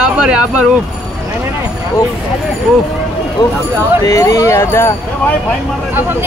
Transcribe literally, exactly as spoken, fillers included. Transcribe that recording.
यहाँ पर यहाँ पर उफ उफ उफ उफ तेरी अदा।